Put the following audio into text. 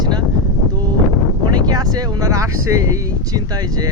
না। তো অনেকে আছে ওনারা আসছে এই চিন্তায় যে।